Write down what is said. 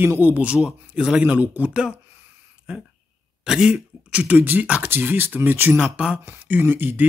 Oyo bozwa ezalaki na lokuta. C'est-à-dire, tu te dis activiste, mais tu n'as pas une idée.